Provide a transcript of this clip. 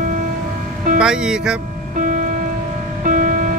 ไปอีกครับ